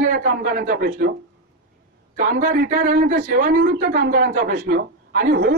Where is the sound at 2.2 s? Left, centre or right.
Right.